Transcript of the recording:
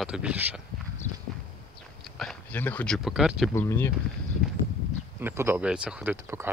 Більше. Я не ходжу по карті, бо мені не подобається ходити по карті.